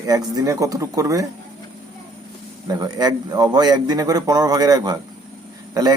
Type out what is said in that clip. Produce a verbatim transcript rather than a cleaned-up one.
এক দিনে কতটুকু করবে? দেখো, এক অভয় একদিনে করে পনেরো ভাগের এক ভাগ, তাহলে।